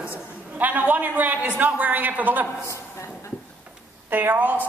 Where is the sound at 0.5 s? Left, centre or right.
Right.